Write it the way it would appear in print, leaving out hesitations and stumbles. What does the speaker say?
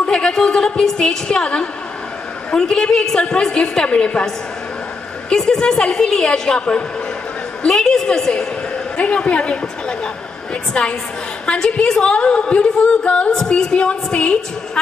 है तो जरा प्लीज स्टेज पे आ जाना, उनके लिए भी एक सरप्राइज गिफ्ट है मेरे पास। किस किसने सेल्फी ली है आज यहाँ पर लेडीज में से? यहाँ पे आगे। अच्छा लगा। It's nice. हाँ जी, please all beautiful girls, please be on stage.